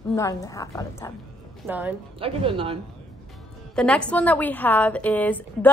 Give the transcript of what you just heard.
9.5 out of 10. 9. I give it a 9. The next one that we have is the